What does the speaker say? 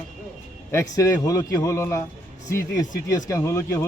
X ray হলো কি হলো না, সিটি স্ক্যান হলো কি হলো।